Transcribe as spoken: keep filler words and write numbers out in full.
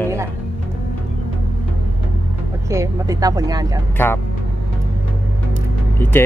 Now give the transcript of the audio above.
นี้แหละ โอเค มาติดตามผลงานกัน ครับ พี่เจ